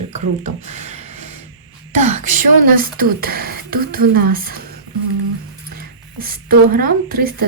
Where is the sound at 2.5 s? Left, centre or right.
Right.